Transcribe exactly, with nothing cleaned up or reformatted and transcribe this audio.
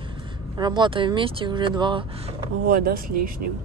Работаем вместе уже два года с лишним.